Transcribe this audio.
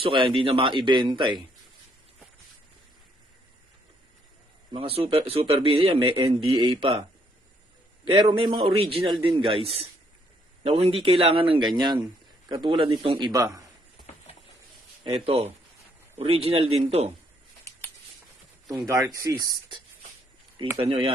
Kaya hindi na maibenta eh. Mga super, super yan, may NBA pa. Pero may mga original din guys, na hindi kailangan ng ganyan. Katulad nitong iba. Ito, original din to. Itong Dark Cyst. Kita nyo yan.